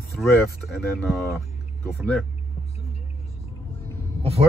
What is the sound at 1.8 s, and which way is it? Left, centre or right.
Speech, centre.